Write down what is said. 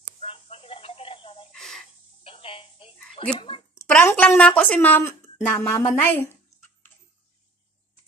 Prank lang nako si ma'am na mama nay.